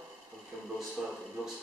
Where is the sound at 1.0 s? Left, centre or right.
Centre.